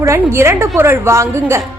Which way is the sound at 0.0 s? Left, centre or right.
Right.